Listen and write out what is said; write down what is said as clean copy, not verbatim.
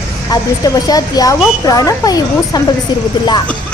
ಅದೃಷ್ಟವಶಾತ್ ಯಾವ ಪ್ರಾಣಾಪಾಯವೂ ಸಂಭವಿಸಿರುವುದಿಲ್ಲ.